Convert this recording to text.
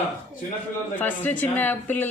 చిన్నపిల్లల దగ్గర ఫస్ట్ చిన్న పిల్లల.